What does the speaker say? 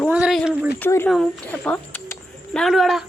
വിളിച്ചു വരും ചിലപ്പോൾ. അങ്ങോട്ട് വാടാ.